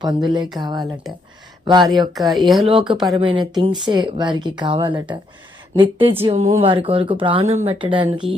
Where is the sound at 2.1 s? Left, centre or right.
Centre.